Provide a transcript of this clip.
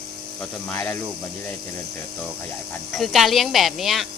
ก็ต้นไม้และลูกมันจะได้เจริญเติบโตขยายพันธุ์ต่อ คือการเลี้ยงแบบเนี้ย